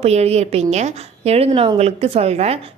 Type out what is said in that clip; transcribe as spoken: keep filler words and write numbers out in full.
இப்போ எழுதியிருப்பீங்க. எழுதினவங்களுக்கு சொல்கிறேன்.